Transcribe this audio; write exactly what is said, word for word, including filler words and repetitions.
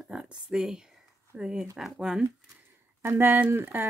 That's the, the that one. And then uh,